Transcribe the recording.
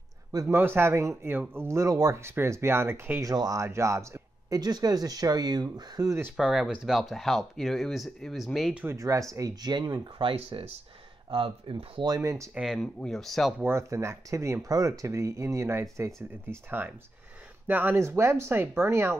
with most having little work experience beyond occasional odd jobs. It just goes to show you who this program was developed to help. It was made to address a genuine crisis of employment and self-worth and activity and productivity in the United States at these times. Now, on his website, Bernie